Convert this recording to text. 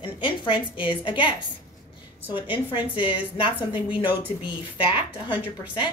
An inference is a guess. So an inference is not something we know to be fact 100%.